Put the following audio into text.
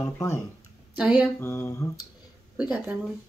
On the plane. Oh yeah? Mm-hmm. We got that movie.